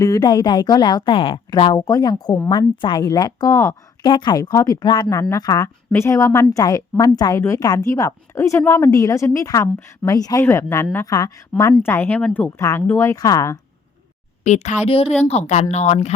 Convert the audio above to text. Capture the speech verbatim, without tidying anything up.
รือใดๆก็แล้วแต่เราก็ยังคงมั่นใจและก็แก้ไขข้อผิดพลาดนั้นนะคะ ไม่ใช่ว่ามั่นใจมั่นใจด้วยการที่แบบเอ้ยฉันว่ามันดีแล้วฉันไม่ทำไม่ใช่แบบนั้นนะคะ มั่นใจให้มันถูกทางด้วยค่ะ ปิดท้ายด้วยเรื่องของการนอนค่ะ